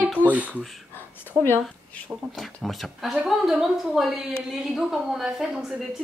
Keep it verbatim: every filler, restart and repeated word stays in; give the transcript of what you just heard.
Trois pouces. C'est trop bien, je suis trop contente. Moi, ça... À chaque fois on me demande pour les, les rideaux comment on a fait, donc c'est des petits.